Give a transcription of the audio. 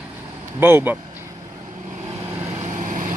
Baobab.